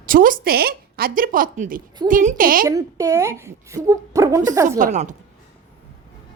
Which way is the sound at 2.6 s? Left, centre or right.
Centre.